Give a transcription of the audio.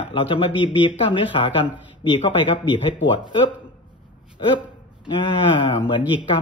เราจะมาบีบกล้ามเนื้อขากัน บีบเข้าไปครับ บีบให้ปวดอึ๊บ อึ๊บ เหมือนหยิกกล้าม